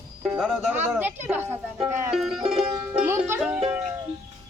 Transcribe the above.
দাঁড়াও দাঁড়াও দাঁড়াও। দেখলে বাসা যায় না, মুখ করো।